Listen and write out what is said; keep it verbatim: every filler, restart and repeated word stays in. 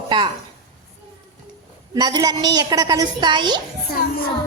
నదులన్నీ ఎక్కడ కలుస్తాయి?